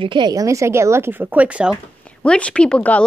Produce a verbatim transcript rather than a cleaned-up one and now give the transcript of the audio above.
K, unless I get lucky for quick sell, which people got